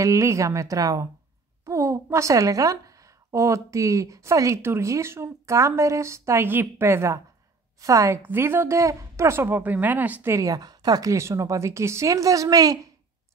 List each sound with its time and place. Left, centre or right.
0.0 s a woman's voice: right
4.6 s a woman's voice: right
8.2 s speech: right
9.6 s speech: right
10.4 s speech: right
11.1 s a woman's voice: right